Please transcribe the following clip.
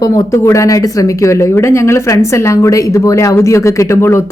ഒത്തുകൂടാനായിട്ട് ശ്രമിക്കുമല്ലോ. ഇവിടെ ഞങ്ങൾ ഫ്രണ്ട്സ് എല്ലാം കൂടെ ഇതുപോലെ അവധിയൊക്കെ കിട്ടുമ്പോൾ.